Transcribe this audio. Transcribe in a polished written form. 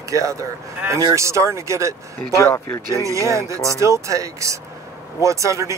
Together, and you're starting to get it. You drop your jig in the end, it still takes what's underneath.